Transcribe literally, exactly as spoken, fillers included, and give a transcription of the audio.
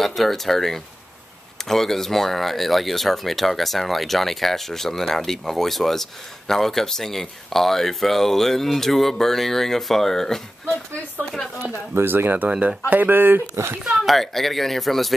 My throat's hurting. I woke up this morning and I, it, like it was hard for me to talk. I sounded like Johnny Cash or something, how deep my voice was. And I woke up singing, I fell into a burning ring of fire. Look, Boo's looking out the window. Boo's looking out the window. Hey, Boo. Alright, I gotta go in here and film this video.